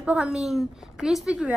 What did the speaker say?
Po kaming crispy.